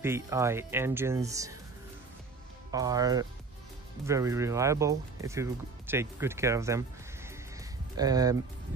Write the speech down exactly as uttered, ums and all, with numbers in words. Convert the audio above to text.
P I engines are very reliable if you take good care of them. Um,